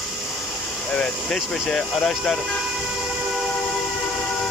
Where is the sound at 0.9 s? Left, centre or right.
Left.